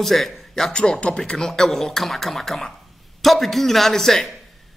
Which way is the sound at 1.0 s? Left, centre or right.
Left.